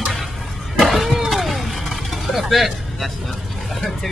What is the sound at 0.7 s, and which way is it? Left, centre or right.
Vehicle, centre.